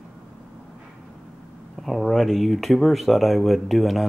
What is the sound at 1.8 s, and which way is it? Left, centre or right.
Speech, centre.